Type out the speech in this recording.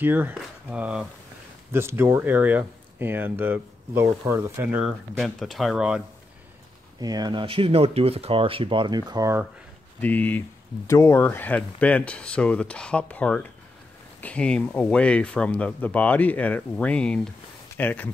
Here, this door area and the lower part of the fender bent the tie rod, and she didn't know what to do with the car. She bought a new car. The door had bent, so the top part came away from the body, and it rained, and it